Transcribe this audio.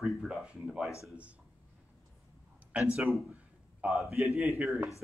Pre-production devices. And so the idea here is